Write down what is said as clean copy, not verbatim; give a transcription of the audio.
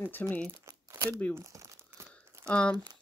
To me. Could be.